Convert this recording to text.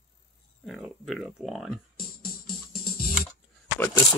And a little bit of wine. But this